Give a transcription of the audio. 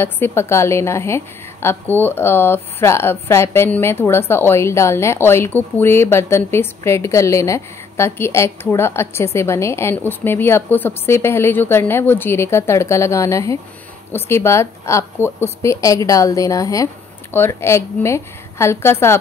अलग से पका लेना है। आपको फ्राई पैन में थोड़ा सा ऑयल डालना है, ऑयल को पूरे बर्तन पे स्प्रेड कर लेना है ताकि एग थोड़ा अच्छे से बने। एंड उसमें भी आपको सबसे पहले जो करना है वो जीरे का तड़का लगाना है। उसके बाद आपको उस पर एग डाल देना है और एग में हल्का सा।